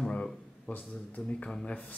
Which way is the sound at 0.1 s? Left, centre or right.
Left.